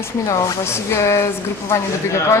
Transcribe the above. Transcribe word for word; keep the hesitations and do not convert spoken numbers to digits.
Już minęło, właściwie zgrupowanie dobiega końca.